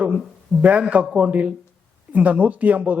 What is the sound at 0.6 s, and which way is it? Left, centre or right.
A man's voice, right.